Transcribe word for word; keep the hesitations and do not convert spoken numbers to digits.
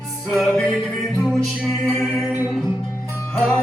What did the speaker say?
Сади квітучі.